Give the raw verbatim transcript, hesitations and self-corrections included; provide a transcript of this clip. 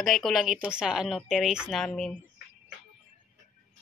Lagay ko lang ito sa ano terrace namin.